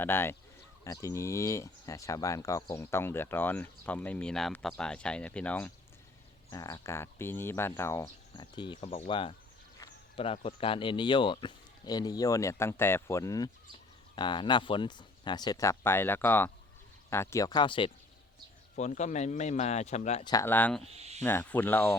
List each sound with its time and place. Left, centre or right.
0.0 s speech: centre
20.8 s speech: right
21.2 s speech: centre